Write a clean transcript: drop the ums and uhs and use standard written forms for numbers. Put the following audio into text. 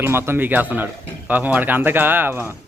మొత్తం మీకేస్తున్నాడు పాపం వాడికి అందక.